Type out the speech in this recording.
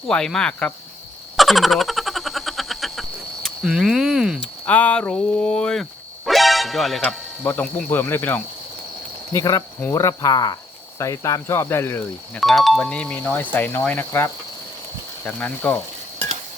ไวมากครับ ชิมรส อร่อย สุดยอดเลยครับบ่ต้องปรุงเพิ่มเลยพี่น้อง นี่ครับโหระพาใส่ตามชอบได้เลยนะครับ วันนี้มีน้อยใส่น้อยนะครับ จากนั้นก็